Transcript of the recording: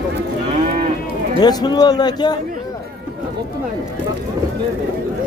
Nechi pul bo'ldi aka?